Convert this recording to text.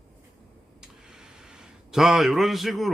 자, 이런 식으로.